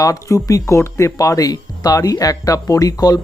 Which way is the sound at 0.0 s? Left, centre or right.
Left.